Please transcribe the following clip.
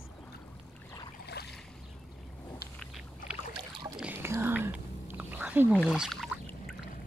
There you go. I'm loving all these.